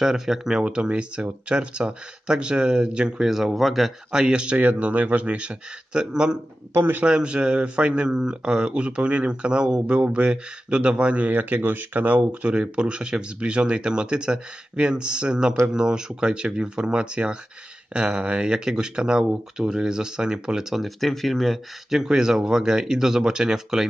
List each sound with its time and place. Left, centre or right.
0.0 s speech: centre
3.3 s speech: centre
4.1 s speech: centre
12.5 s speech: centre
20.7 s speech: centre
21.9 s speech: centre